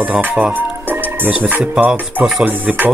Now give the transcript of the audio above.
De renfort. Mais je me sépare du poids sur les épaules.